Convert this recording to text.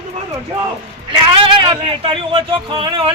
અલે આ પેટાળી હોય તો ખાણે.